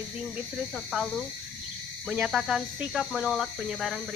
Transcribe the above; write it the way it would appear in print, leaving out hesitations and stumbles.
Beach Resort Palu menyatakan sikap menolak penyebaran.